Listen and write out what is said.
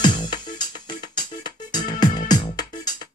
(no speech)